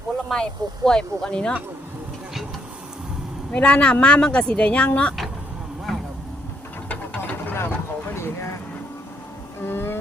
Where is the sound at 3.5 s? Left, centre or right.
Centre.